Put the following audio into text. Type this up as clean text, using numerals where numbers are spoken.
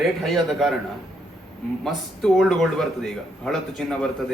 Rate high ಆದ ಕಾರಣ ಮಸ್ತ್ ಓಲ್ಡ್ ಗೋಲ್ಡ್ ಬರ್ತದೆ ಈಗ, ಹಳತ್ತು ಚಿನ್ನ ಬರ್ತದೆ.